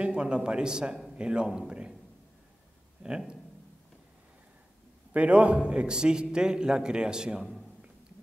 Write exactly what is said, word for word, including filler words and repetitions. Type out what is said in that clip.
Cuando aparece el hombre. ¿Eh? Pero existe la creación.